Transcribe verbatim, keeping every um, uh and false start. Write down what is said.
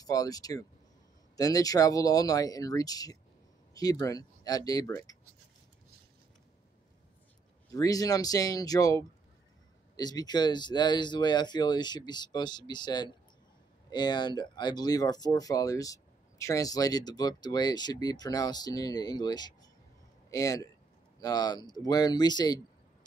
Father's tomb. Then they traveled all night and reached Hebron at daybreak. The reason I'm saying Job is because that is the way I feel it should be supposed to be said. And I believe our forefathers translated the book the way it should be pronounced in into English. And uh, when we say